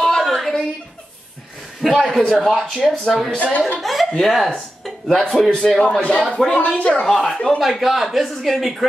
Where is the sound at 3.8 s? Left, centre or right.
Centre.